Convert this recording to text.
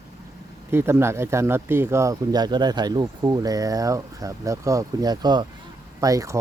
ที่ตำหนักอาจารย์นอตตี้ก็คุณยายก็ได้ถ่ายรูปคู่แล้วครับ แล้วก็คุณยายก็ ไปขอ